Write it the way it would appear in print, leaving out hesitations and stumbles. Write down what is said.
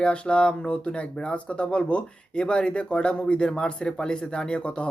আসলাম নতুন এক ব্রাঞ্চ কথা বলবো। এবার ঈদে কয়টা মুভি ঈদের মাঠ ছেড়ে পালিয়েছে তা নিয়ে কথা।